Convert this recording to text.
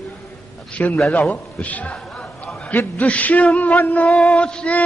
शेर मुलाहिज़ा हो कि दुश्मनों से।